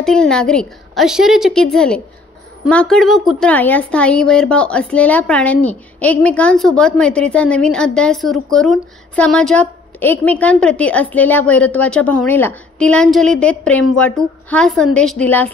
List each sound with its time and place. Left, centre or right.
0.0 s a woman's voice: centre